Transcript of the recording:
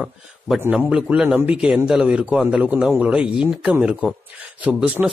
But நம்மளுக்குள்ள நம்பிக்கை எந்த அளவு இருக்கோ அந்த அளவுக்கு தான் உங்களோட இன்கம் இருக்கும். So business.